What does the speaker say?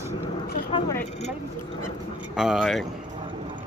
So probably maybe just. All right.